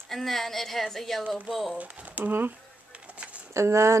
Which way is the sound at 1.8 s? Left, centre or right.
Right.